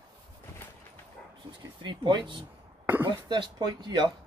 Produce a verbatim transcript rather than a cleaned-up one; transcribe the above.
So it's got three points. With this point here,